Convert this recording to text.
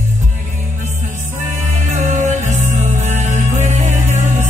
Lágrimas al suelo, la soga al cuello.